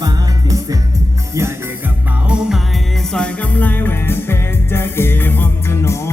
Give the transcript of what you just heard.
ปฏิเสธ อย่าได้กระเป๋าใหม่สร้อยกำไลแหวนเพชรจะเก็บออมถนอ